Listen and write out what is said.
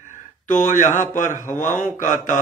तो यहाँ पर हवाओं का।